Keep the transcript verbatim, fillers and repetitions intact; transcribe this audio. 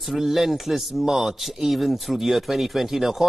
Relentless march even through the year twenty twenty. Now,